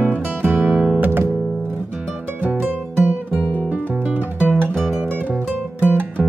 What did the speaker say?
(no speech)